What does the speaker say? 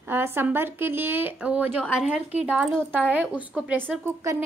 सांभर के लिए वो जो अरहर की दाल होता है उसको प्रेशर कुक करने।